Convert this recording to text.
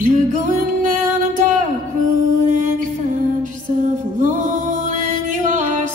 You're going down a dark road and you find yourself alone and you are.